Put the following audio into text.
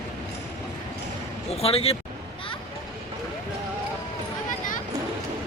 ওখানে গিয়ে।